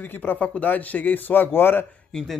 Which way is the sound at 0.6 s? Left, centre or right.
Left.